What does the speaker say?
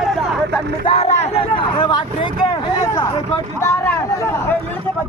தண்ணி தார, வாட்டுக்கு கோட்டு தார.